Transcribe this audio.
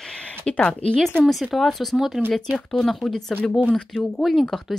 Итак, и если мы ситуацию смотрим для тех, кто находится в любовных треугольниках, то